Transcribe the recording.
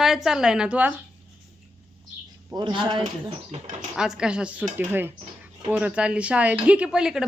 शाळेत चाललाय ना तू आज? पोरं शाळेत आज कशात सुट्टी होय? पोरं चालली शाळेत. घे की पलीकडे.